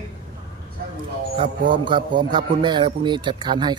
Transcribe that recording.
ครับผมครับผมครับคุณแม่แล้วพรุ่งนี้จัดการให้